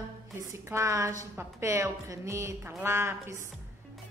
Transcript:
Reciclagem, papel, caneta, lápis.